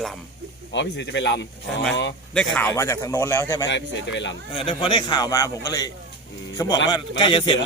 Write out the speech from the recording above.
ล อ๋อพี่เสือจะไปลำ ำใช่ไหม อ๋อ ได้ข่าวมาจากทางโน้นแล้วใช่ไหม ใช่พี่เสือจะไปลำ เออได้พอได้ข่าวมาผมก็เลยเขาบอกว่าใกล้จะเสร็จ